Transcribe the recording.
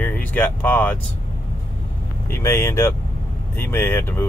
Here he's got pods. He may have to move.